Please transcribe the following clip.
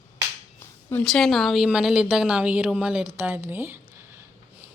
ಮುಂಚೆ ನಾವು ಈ ಮನೇಲಿದ್ದಾಗ ನಾವು ಈ ರೂಮಲ್ಲಿ ಇರ್ತಾಯಿದ್ವಿ.